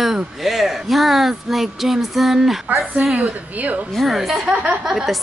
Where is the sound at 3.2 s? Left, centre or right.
Right.